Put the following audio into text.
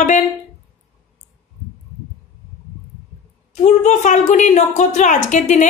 পাবেন। পূর্ব ফাল্গুনী নক্ষত্র আজকের দিনে।